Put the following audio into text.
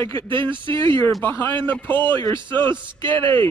I didn't see you. You were behind the pole. You're so skinny.